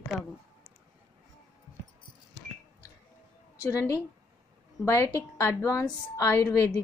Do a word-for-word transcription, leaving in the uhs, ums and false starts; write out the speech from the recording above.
కావు. చూడండి, Biotique advance ayurvedic.